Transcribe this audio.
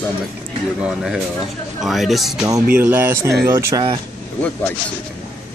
Stomach, you're going to hell. All right, this is going to be the last thing we going to try. It looked like chicken.